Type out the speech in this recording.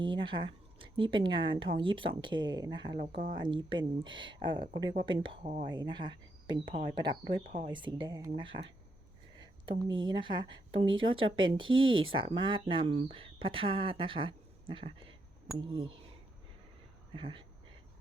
นี้นะคะ นี่เป็นงานทอง 22K นะคะ แล้วก็อันนี้เป็น ก็เรียกว่าเป็นพลอยนะคะ เป็นพลอยประดับด้วยพลอยสีแดงนะคะ ตรงนี้นะคะ ตรงนี้ก็จะเป็นที่สามารถนำพระธาตุนะคะ นี่ นะคะ